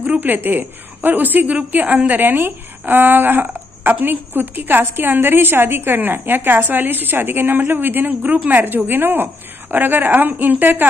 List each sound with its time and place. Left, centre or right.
0.0 s a woman's voice: right